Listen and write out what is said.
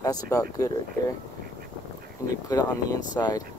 That's about good right there. And you put it on the inside.